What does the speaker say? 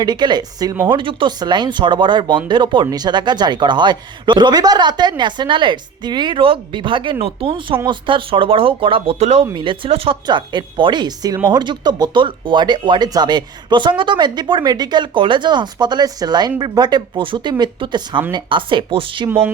মেডিকেলে সিলমোহরযুক্ত স্যালাইন সরবরাহের বন্ধের ওপর নিষেধাজ্ঞা জারি করা হয়। রবিবার রাতে ন্যাশনালের স্ত্রী রোগ বিভাগে নতুন সংস্থার সরবরাহ করা বোতলেও মিলেছিল ছত্রাক। এরপরই সিলমোহরযুক্ত বোতল ওয়ার্ডে ওয়ার্ডে যাবে। প্রসঙ্গত, মেদিনীপুর মেডিকেল কলেজ ও হাসপাতালের স্যালাইন বিভ্রাটে প্রসূতি মৃত্যুতে সামনে আসে পশ্চিমবঙ্গ।